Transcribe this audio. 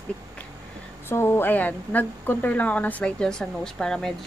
So, ayan. Nag-contour lang ako ng slight dyan sa nose para medyo